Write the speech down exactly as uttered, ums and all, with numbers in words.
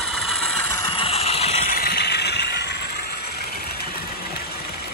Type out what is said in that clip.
(no speech)